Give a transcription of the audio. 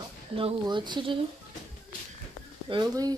Know what to do? Really?